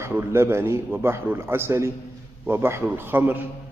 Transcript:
Bahrul lebeni ve bahrul aseli ve bahrul hamr.